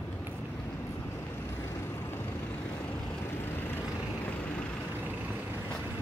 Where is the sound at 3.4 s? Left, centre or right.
Left.